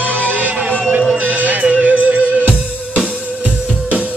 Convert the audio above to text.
It is a bit more dramatic.